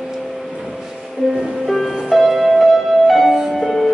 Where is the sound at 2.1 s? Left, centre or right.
Centre.